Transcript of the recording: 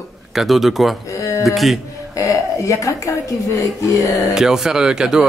Cadeau de quoi? De qui? Il y a quelqu'un qui veut. Qui a offert le cadeau.